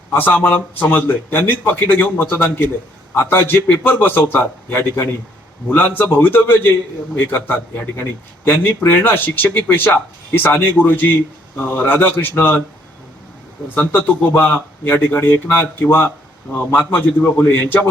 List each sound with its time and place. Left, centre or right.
0.1 s speech: left
13.7 s speech: left